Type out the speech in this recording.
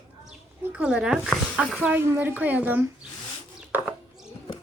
İlk olarak akvaryumları koyalım.